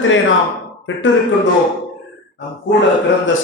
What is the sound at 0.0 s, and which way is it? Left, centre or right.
Speech, left.